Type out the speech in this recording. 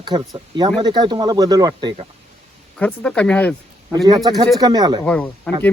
खर्च यामध्ये काय तुम्हाला बदल वाटतंय का? खर्च तर कमी आहेच. म्हणजे याचा खर्च कमी आलाय. होय, आणि.